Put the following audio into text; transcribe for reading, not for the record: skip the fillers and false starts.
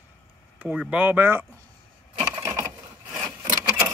Pull your bulb out.